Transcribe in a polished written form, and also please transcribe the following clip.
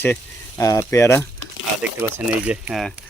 পেয়ারা। দেখতে পাচ্ছেন এই যে।